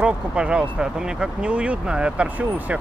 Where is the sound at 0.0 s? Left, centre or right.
Centre.